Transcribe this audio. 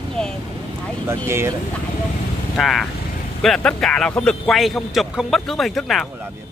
Nhà cũng phải Lên che đó. À, cái là tất cả là không được quay, không chụp, không bất cứ một hình thức nào. Làm việc.